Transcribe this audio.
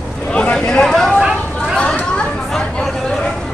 Una querella.